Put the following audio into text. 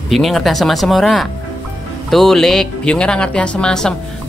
Biyunge ngerti asem-asem ora? Tulik, biyunge ora ngerti asem-asem.